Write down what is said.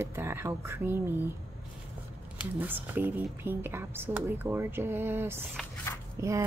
At that, how creamy. And this baby pink, absolutely gorgeous. Yes.